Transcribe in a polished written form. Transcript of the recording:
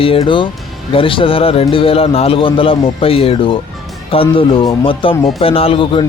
7, గరిష్ట ధర 2437. కందులు మొత్తం 34.